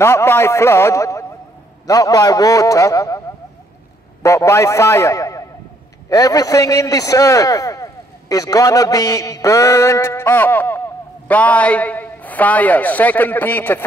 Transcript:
Not by flood, not by water, but by fire. Everything in this earth is going to be burnt up by fire. 2 Peter.